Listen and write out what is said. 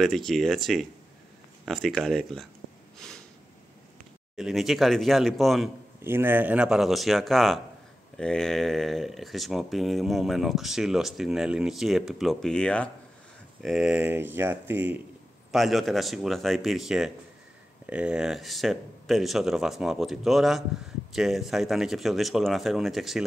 Διαφορετική, έτσι, αυτή η καρέκλα. Η ελληνική καρυδιά λοιπόν είναι ένα παραδοσιακά χρησιμοποιούμενο ξύλο στην ελληνική επιπλοποιία, γιατί παλιότερα σίγουρα θα υπήρχε σε περισσότερο βαθμό από ό,τι τώρα και θα ήταν και πιο δύσκολο να φέρουν και ξύλα.